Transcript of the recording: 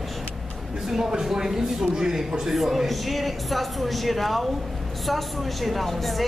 E se novas forem surgirem posteriormente? Só surgirão.